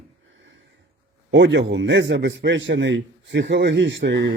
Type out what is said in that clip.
Одягом не забезпечений, психологічно.